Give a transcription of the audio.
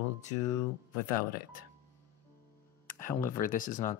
Will do without it. However, this is not